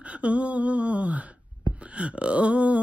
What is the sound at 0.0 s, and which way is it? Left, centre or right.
Speech, right.